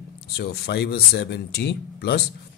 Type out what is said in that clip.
So 570 plus.